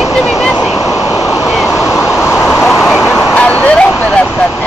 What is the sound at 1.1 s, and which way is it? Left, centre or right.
Vehicle, centre.